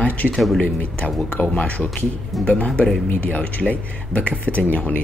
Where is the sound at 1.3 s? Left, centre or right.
Left.